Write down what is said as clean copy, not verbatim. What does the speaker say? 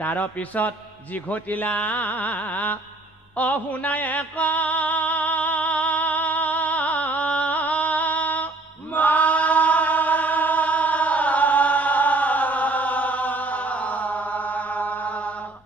তাৰ পিছত যি ঘটিলা অ শুনাই এক।